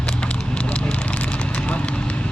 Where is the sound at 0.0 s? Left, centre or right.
Left.